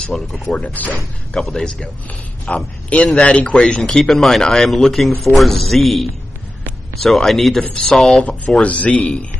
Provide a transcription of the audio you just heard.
Cylindrical coordinates a couple days ago. In that equation, keep in mind, I am looking for z. So I need to solve for z.